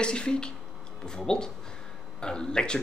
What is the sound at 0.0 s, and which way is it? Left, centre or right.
Speech, centre.